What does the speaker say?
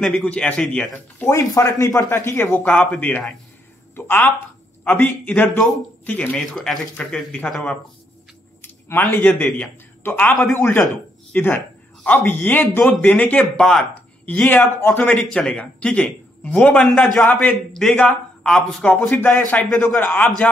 ने भी कुछ ऐसे ही दिया था, कोई फर्क नहीं पड़ता, ठीक है, वो कहां पे दे रहा है। तो आप अभी इधर दो, ठीक है, मैं इसको ऐसे करके दिखाता हूं आपको। मान लीजिए दे दिया, तो आप अभी उल्टा दो इधर। अब ये दो देने के बाद ये अब ऑटोमेटिक चलेगा, ठीक है। वो बंदा जहां पे देगा आप उसका ऑपोजिट साइड पे दोगे, आप जहां।